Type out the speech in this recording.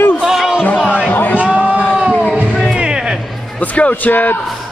Oh my man! Let's go, Chad.